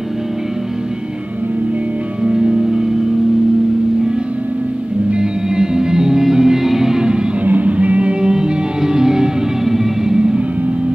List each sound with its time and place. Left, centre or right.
2.2 s music: centre
5.1 s music: centre
7.4 s music: right; by 10.4 s centre